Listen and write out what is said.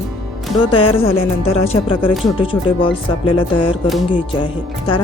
डो तयार झाल्यानंतर अशा प्रकारे छोटे छोटे बॉल्स आपल्याला तयार करून घ्यायचे आहे, कारण.